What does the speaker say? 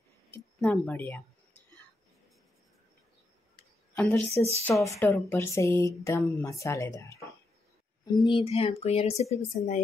कितना बढ़िया, अंदर से सॉफ्ट और ऊपर से एकदम मसालेदार। उम्मीद है आपको ये रेसिपी पसंद आई।